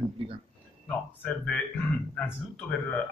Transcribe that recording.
Repubblica? No, serve innanzitutto per